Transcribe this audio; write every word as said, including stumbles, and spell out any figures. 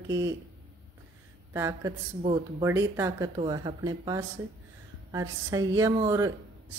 की ताकत बहुत बड़ी ताकत हुआ है अपने पास, और संयम और।